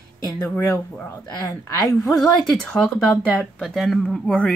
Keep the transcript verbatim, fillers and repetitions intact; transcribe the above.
in the real world. And I would like to talk about that, but then I'm worried.